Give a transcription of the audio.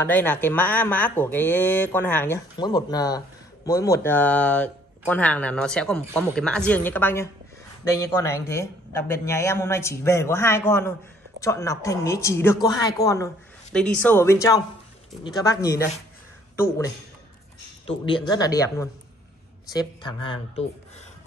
Đây là cái mã của cái con hàng nhá. Mỗi một con hàng là nó sẽ có một cái mã riêng nhé các bác nhé. Đây như con này anh thế, đặc biệt nhà em hôm nay chỉ về có hai con thôi. Chọn lọc thanh lý chỉ được có hai con thôi. Đây đi sâu vào bên trong, như các bác nhìn đây, tụ này, tụ điện rất là đẹp luôn, xếp thẳng hàng tụ.